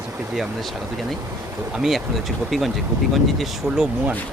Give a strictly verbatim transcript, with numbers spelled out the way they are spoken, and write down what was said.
পেজে আপনাদের স্বাগত জানাই। তো আমি এখন রয়েছি গোপীগঞ্জে। গোপীগঞ্জে যে ষোলো মুয়ান।